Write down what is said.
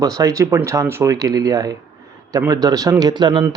बसायची पण छान सोय केलेली आहे. त्यामुळे दर्शन घेतल्यानंतर.